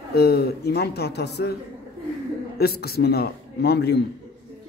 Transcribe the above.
İmam tahtası üst kısmına mamrium.